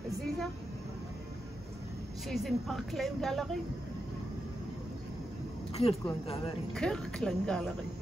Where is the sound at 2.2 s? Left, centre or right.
Centre.